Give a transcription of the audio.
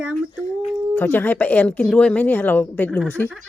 ยางมะตูม เขาจะให้ป้าแอนกินด้วยไหมเนี่ย เราไปดูสิ